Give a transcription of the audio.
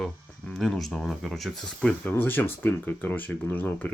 Не нужна вона, короче, це спинка. Ну зачем спинка, короче, якби нужна.